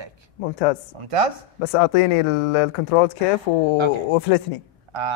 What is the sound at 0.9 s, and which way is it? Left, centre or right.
Speech, right.